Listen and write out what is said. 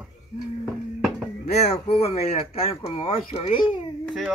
Veo jugo me dilataron como 8 días. Sí.